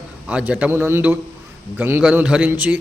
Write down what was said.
ఆ జటమునందు గంగను ధరించి.